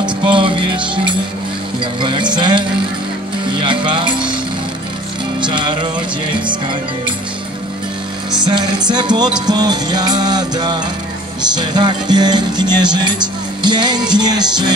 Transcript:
Odpowiesz mi, jak sen, jak baśń, czarodziejska nić. Serce podpowiada, że tak pięknie żyć, pięknie żyć.